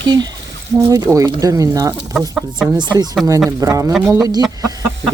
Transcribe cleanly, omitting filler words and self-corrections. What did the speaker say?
Молоді. Ой, доміна. Господи, занеслись у мене брами молоді.